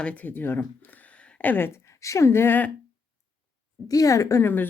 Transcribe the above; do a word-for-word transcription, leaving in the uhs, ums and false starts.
Davet ediyorum. Evet, şimdi diğer önümüz.